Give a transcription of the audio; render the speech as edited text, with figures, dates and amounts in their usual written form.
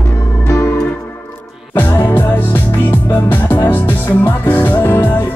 Mij thuis, niet bij mij thuis, dus we maken geluid.